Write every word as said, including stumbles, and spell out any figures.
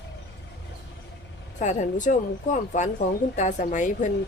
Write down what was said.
ค่ะท่านผู้ชมความฝันของคุณตาสมัยเพิ่น